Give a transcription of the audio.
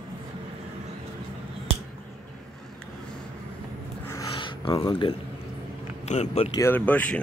Oh, look at. Put the other bushing.